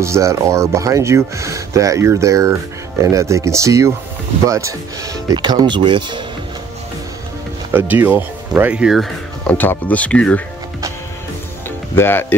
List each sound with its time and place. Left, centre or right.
0.0 s speech: centre
7.7 s speech: centre
11.9 s speech: centre